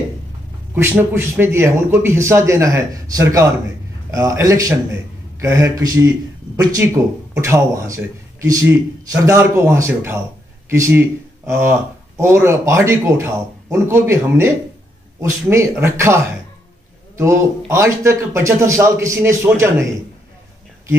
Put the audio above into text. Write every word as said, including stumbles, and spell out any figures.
कुछ न कुछ उसमें दिया है, उनको भी हिस्सा देना है सरकार में, इलेक्शन में। कहे किसी बच्ची को उठाओ वहाँ से, किसी सरदार को वहाँ से उठाओ, किसी आ, और पार्टी को उठाओ, उनको भी हमने उसमें रखा है। तो आज तक पचहत्तर साल किसी ने सोचा नहीं।